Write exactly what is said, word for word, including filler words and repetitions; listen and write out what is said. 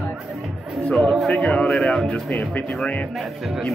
So to figure all that out and just paying fifty rand, you